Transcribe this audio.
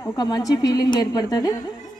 ఒక మంచి ఫీలింగ్ ఏర్పడుతుంది.